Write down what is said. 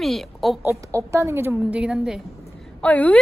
없다는 게 좀 문제긴 한데. 아, 의외.